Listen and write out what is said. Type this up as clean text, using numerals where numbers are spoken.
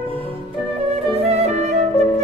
(no speech)